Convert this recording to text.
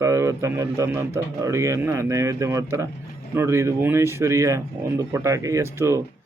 ತಮ್ಮಲ್ಲಿ ತಂದಂಥ ಅಡುಗೆಯನ್ನು ನೈವೇದ್ಯ ಮಾಡ್ತಾರೆ. ನೋಡ್ರಿ, ಇದು ಭುವನೇಶ್ವರಿಯ ಒಂದು ಪಟಾಕಿ ಎಷ್ಟು.